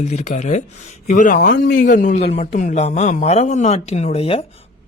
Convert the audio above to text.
எழுதியிருக்காரு. இவர் ஆன்மீக நூல்கள் மட்டும் இல்லாமல் மறவ நாட்டினுடைய